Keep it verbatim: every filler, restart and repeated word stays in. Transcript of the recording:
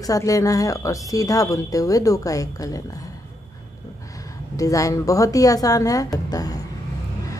साथ लेना है और सीधा बुनते हुए दो का एक कर लेना है। डिज़ाइन बहुत ही आसान है, लगता है।